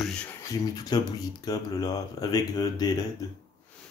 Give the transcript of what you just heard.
J'ai mis toute la bouillie de câble là, avec des LED.